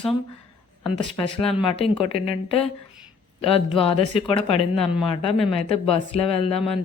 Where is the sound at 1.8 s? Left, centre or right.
Centre.